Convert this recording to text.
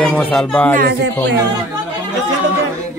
Queremos salvar y así como.